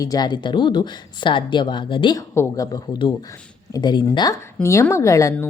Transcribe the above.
ಜಾರಿ ತರುವುದು ಸಾಧ್ಯವಾಗದೇ ಹೋಗಬಹುದು. ಇದರಿಂದ ನಿಯಮಗಳನ್ನು.